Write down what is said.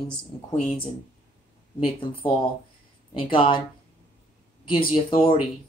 And queens and make them fall. And God gives the authority.